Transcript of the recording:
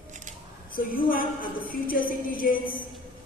So you are the future citizens.